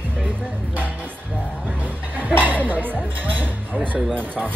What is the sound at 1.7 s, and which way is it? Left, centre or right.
Speech, right.